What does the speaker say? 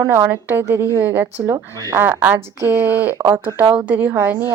অনেকটাই দেরি হয়ে গেছিলো। আর আজকে অতটাও দেরি হয়নি।